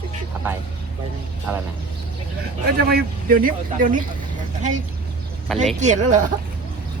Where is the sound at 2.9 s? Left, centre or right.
Right.